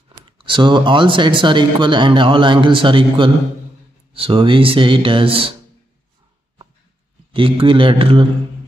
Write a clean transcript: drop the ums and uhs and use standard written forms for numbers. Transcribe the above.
So all sides are equal and all angles are equal. So we say it as equilateral.